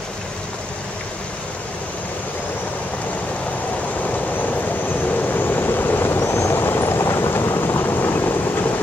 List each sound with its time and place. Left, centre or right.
5.0 s vehicle: left
6.2 s vehicle: left
6.5 s vehicle: left